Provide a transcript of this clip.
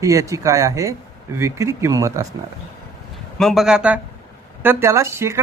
ही याची काय आहे? विक्री किंमत असणार आहे. मग बघा आता, तर त्याला शेकडा.